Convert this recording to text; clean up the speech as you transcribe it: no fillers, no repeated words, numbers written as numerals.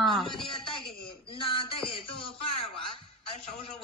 说的带给做个饭，完收拾。